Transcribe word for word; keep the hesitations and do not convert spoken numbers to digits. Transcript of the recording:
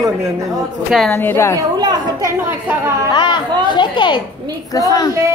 כן, אני יודעת. לגאולה אחותנו היקרה. אה, שקט! מכל.